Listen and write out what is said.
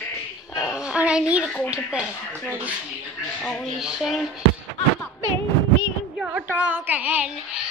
And I need to go to bed because I always sing, I'm a baby, you're talking.